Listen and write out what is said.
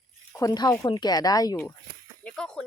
คนเฒ่าคนแก่ได้อยู่ แล้วก็คน